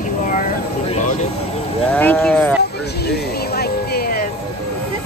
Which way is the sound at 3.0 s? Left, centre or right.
Left.